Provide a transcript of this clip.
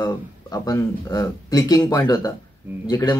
आपण clicking point होता जिकडे.